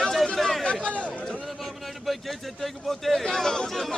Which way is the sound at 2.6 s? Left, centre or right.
Centre.